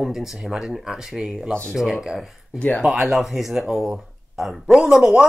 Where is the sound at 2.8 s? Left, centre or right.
Centre.